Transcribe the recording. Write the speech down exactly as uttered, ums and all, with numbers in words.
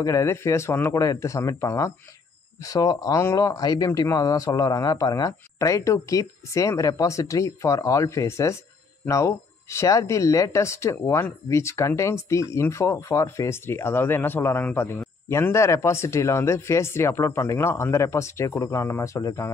கிடையாது, ஃபேஸ் ஒன்று கூட எடுத்து சப்மிட் பண்ணலாம். ஸோ அவங்களும் ஐபிஎம் டீமும் அதை தான் சொல்ல வராங்க. பாருங்கள், try to keep same repository for all phases. Now share the latest one which contains the info for phase three. அதாவது என்ன சொல்ல வராங்கன்னு பார்த்தீங்கன்னா, எந்த ரெபாசிட்டரியில் வந்து phase three upload பண்ணுறீங்களோ அந்த ரெபாசிட்டரியை கொடுக்கலான்ற மாதிரி சொல்லியிருக்காங்க.